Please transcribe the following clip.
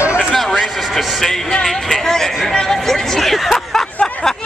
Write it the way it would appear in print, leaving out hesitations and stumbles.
It's not racist to say KKK.